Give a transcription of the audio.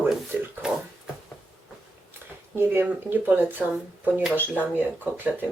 Tylko. Nie wiem, nie polecam, ponieważ dla mnie kotletem.